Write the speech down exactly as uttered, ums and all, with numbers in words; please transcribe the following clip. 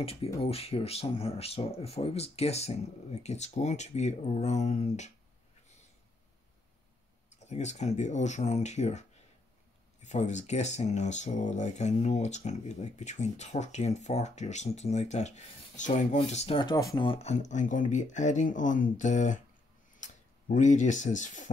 To be out here somewhere. So if I was guessing, like it's going to be around, I think it's going to be out around here if I was guessing now. So like I know it's going to be like between thirty and forty or something like that. So I'm going to start off now and I'm going to be adding on the radiuses.